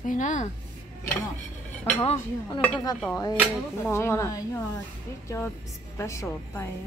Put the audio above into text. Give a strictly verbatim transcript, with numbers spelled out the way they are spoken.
Vậy nè. Ờ hả, nó có cái tội cũng mò là. Cái cho special tay.